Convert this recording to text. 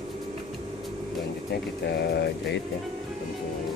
Selanjutnya kita jahit ya untuk.